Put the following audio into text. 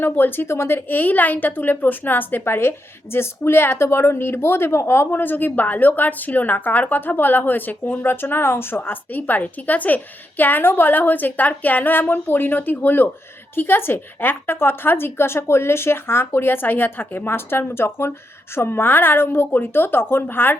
বলছি, তোমাদের এই লাইনটা তুলে প্রশ্ন আসতে পারে যে স্কুলে এত বড় নির্বোধ এবং অমনোযোগী বালক আর ছিল না, কার কথা বলা হয়েছে, কোন রচনার অংশ, আসতেই পারে, ঠিক আছে? কেন বলা হয়েছে, তার কেন এমন পরিণতি হলো, ঠিক আছে? একটা কথা জিজ্ঞাসা করলে সে হাঁ করিয়া চাহিয়া থাকে। মাস্টার যখন মার আরম্ভ করিত তখন ভার।